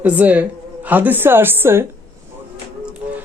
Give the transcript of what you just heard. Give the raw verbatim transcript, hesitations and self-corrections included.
যে হাদিসে আসছে।